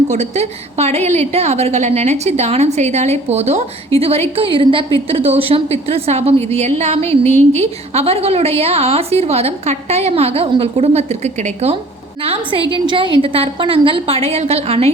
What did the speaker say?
கொடுத்து படையலிட்டு அவர்களை நினைச்சு தானம் செய்தாலே போதும். இதுவரைக்கும் இருந்த பித்ருதோஷம், பித்ரு சாபம் இது எல்லாமே நீங்கி அவர்களுடைய ஆசீர்வாதம் கட்டாயமாக உங்கள் குடும்பத்திற்கு கிடைக்கும். நாம் செய்கின்ற இந்த தர்ப்பணங்கள், படையல்கள்